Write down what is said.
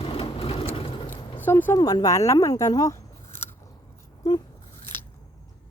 ส้มๆ หวานๆ ลำเหมือนกั๋นฮะ